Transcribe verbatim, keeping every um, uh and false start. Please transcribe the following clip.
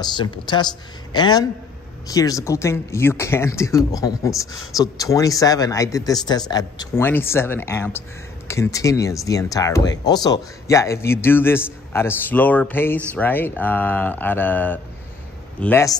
Simple test. And here's the cool thing, you can do almost, so twenty-seven, I did this test at twenty-seven amps continuous the entire way. Also, yeah, if you do this at a slower pace, right, uh, at a less